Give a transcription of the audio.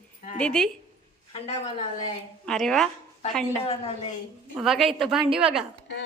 दीदी. हंडा बनवलाय. अरे वा, हंडा. बनवलाय. बघा इथं भांडी बघा.